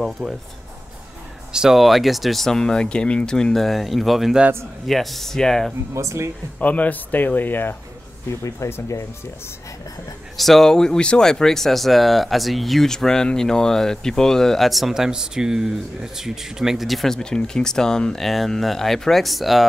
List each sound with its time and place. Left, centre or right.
0.0 s speech: centre
1.5 s speech: centre
5.9 s speech: right
6.6 s speech: left
8.3 s speech: left
10.3 s speech: centre